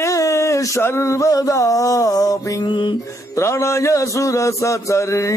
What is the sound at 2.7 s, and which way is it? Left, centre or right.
Music, left.